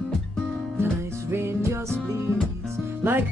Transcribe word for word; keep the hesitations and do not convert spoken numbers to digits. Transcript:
Tonight's rain just bleeds like.